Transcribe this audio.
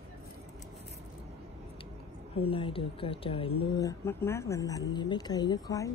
Hôm nay được trời mưa mát mát lạnh lạnh thì mấy cây nó khoái.